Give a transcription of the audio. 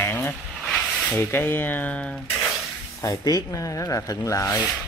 Thì cái thời tiết nó rất là thuận lợi.